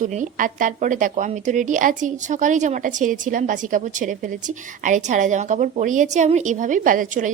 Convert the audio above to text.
তুলিনি। আর তারপরে দেখো আমি তো রেডি আছি, সকালেই জামাটা ছেড়েছিলাম, বাসি কাপড় ছেড়ে ফেলেছি, আর এই ছাড়া জামা কাপড় পরেই আছি। আমি এভাবেই বাজার চলে।